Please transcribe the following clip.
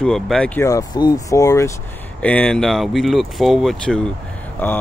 To a backyard food forest, and we look forward to